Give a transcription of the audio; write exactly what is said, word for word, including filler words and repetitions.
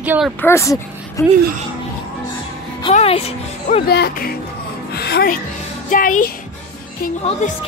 Regular person. Alright, we're back. Alright, Daddy, can you hold this?